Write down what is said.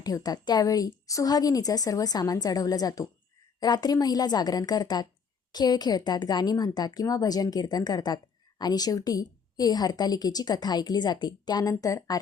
ठेवतात. त्यावेळी सुहागिनीचा सर्व सामान चढवलं जातो. रात्री महिला जागरण करतात, खेळ खेळतात, गाणी म्हणतात किंवा भजन कीर्तन करतात आणि शेवटी हे हरतालिकेची कथा ऐकली जाते. त्यानंतर.